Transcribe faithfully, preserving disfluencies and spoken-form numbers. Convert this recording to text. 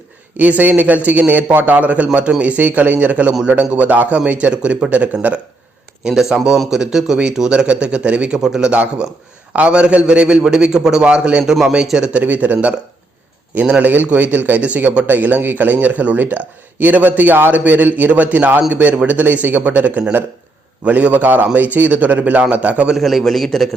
இசை நிகழ்ச்சியின் ஏற்பாட்டாளர்கள் மற்றும் இசை கலைஞர்களும் உள்ளடங்குவதாக அமைச்சர் குறிப்பிட்டிருக்கின்றனர். இந்த சம்பவம் குறித்து குவைத் தூதரகத்துக்கு தெரிவிக்கப்பட்டுள்ளதாகவும் அவர்கள் விரைவில் விடுவிக்கப்படுவார்கள் என்றும் அமைச்சர் தெரிவித்திருந்தார். இந்த நிலையில் குவைத்தில் கைது செய்யப்பட்ட இலங்கை கலைஞர்கள் உள்ளிட்ட இருபத்தி ஆறு பேரில் இருபத்தி நான்கு பேர் விடுதலை செய்யப்பட்டிருக்கின்றனர். வெளிவிவகார அமைச்சு இது தொடர்பிலான தகவல்களை வெளியிட்டிருக்கின்றது.